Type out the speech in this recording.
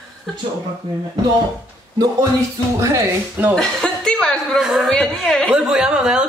Čo opakujeme? No oni chcú, hej, no. Ty máš problém, ja nie. Lebo ja mám najlepšie.